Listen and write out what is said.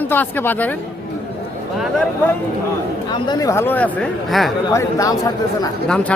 তো আজকে বাজারে? বাজার ভাই আমদানি ভালো আছে। হ্যাঁ। ভাই দাম ছাড়তেছে না। দাম।